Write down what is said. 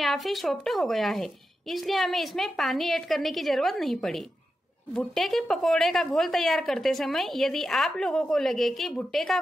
आप ही सॉफ्ट हो गया है, इसलिए हमें इसमें पानी ऐड करने की ज़रूरत नहीं पड़ी। भुट्टे के पकोड़े का घोल तैयार करते समय यदि आप लोगों को लगे कि भुट्टे का